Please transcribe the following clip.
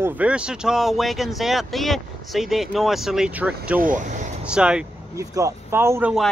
More versatile wagons out there. See that nice electric door. So you've got foldaway